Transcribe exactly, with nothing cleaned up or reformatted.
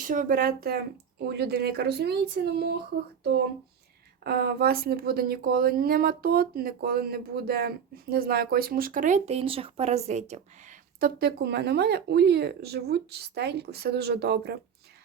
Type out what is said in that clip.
Якщо ви берете у людини, яка розуміється на мохах, то е, у вас не буде ніколи нематод, ніколи не буде, не знаю, якоїсь мушкари та інших паразитів. Тобто, як у мене, у мене улі живуть чистенько, все дуже добре.